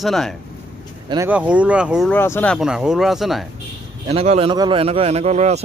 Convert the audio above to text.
আছে নাই? এনেকুৱা সৰু ল'ৰা আছে নাই আপোনাৰ? সৰু ল'ৰা আছে নাই? এনেকুৱা ল'ৰা আছে।